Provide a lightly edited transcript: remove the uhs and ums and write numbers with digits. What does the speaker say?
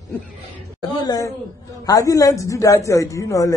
Have you learned to do that or do you not learn?